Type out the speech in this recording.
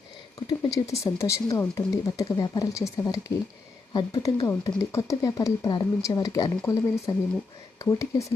కుటుంబ జీవితం సంతోషంగా ఉంటుంది. వర్తక వ్యాపారాలు చేసే వారికి అద్భుతంగా ఉంటుంది. కొత్త వ్యాపారాలు ప్రారంభించే వారికి అనుకూలమైన సమయము. కోర్టు కేసులు.